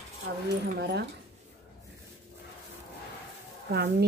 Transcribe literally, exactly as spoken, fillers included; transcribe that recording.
अब ये हमारा कामनी।